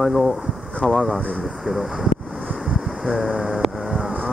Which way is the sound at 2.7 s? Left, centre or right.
Centre.